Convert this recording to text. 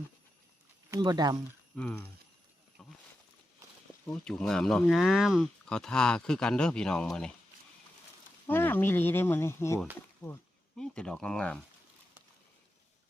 มันบ่ดำ โอ้ จูมงามเนาะ งาม เขาท่าคือกันเด้อพี่น้องมื้อนี้ งามอีหลีเด้มื้อนี้ พูน พูน มีแต่ดอกงามๆ